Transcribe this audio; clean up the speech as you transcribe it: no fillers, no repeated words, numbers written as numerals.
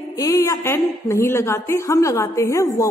ए या एन नहीं लगाते, हम लगाते हैं।